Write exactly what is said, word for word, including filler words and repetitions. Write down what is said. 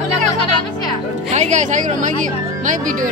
Hi guys, hi ꯃꯥꯒꯤ ꯃꯥꯒꯤ video.